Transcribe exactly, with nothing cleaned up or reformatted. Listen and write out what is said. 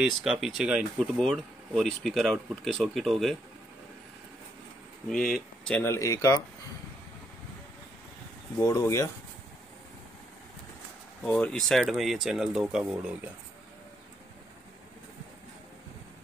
इसका पीछे का इनपुट बोर्ड और स्पीकर आउटपुट के सॉकेट हो गए। ये चैनल ए का बोर्ड हो गया और इस साइड में ये चैनल दो का बोर्ड हो गया।